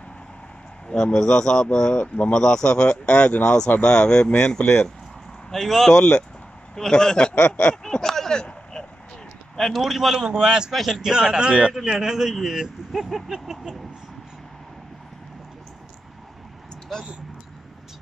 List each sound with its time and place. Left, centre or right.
1.0 s speech: centre
2.0 s speech: left
2.3 s speech: centre
9.6 s speech: centre
10.7 s a man's voice: centre
11.0 s speech: centre